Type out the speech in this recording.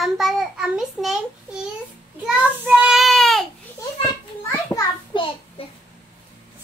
His name is Clover. It's like my carpet.